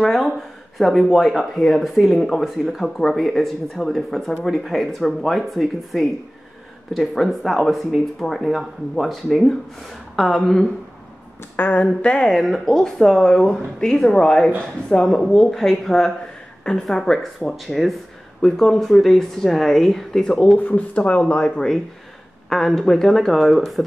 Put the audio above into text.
Rail. So there'll be white up here. The ceiling, obviously, look how grubby it is. You can tell the difference. I've already painted this room white, so you can see the difference. That obviously needs brightening up and whitening. And then also these arrived, some wallpaper and fabric swatches. We've gone through these today. These are all from Style Library, and we're gonna go for